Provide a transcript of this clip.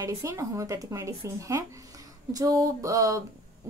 Medicine homeopathic medicine है जो।